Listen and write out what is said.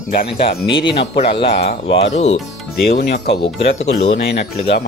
గనక మీరినప్పుడల్లా వారు దేవుని యొక్క ఉగ్రతకు లోనైనట్లుగా.